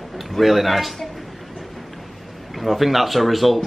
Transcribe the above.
Really nice. I think that's a result.